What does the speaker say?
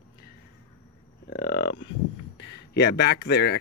Yeah, back there.